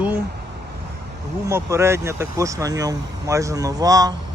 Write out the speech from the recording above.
Гума передня також на ньому майже нова.